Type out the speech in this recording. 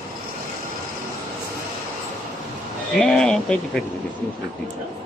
No, pwede, pwede, pwede, pwede.